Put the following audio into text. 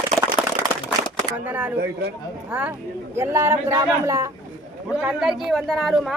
వందనాలు. ఎల్లారం గ్రామంలో మీకు అందరికీ వందనాలు.